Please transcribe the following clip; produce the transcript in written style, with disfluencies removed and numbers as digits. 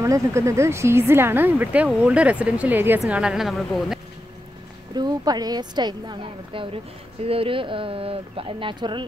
നമ്മൾ നിൽക്കുന്നത് ഷീസിലാണ്. ഇവിടുത്തെ old residential areas കാണാനാണ് നമ്മൾ പോകുന്നത്. ഒരു പഴയ സ്റ്റൈലിലാണ് ഇവിടുത്തെ ഇതൊരു നാച്ചുറൽ.